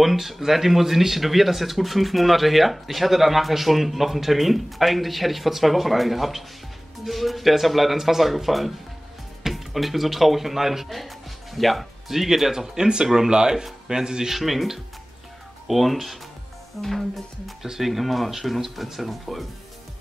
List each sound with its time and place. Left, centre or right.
0.0 s speech: centre
10.9 s music: centre
12.1 s speech: centre
14.3 s speech: centre
17.6 s speech: centre